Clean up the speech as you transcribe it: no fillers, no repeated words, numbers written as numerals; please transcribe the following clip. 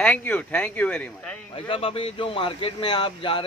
Thank you, thank you very much. भाई साहब, अभी जो मार्केट में आप जा रहे।